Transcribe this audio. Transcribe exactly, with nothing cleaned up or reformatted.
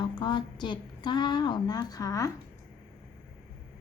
แล้วก็เจ็ดเก้านะคะ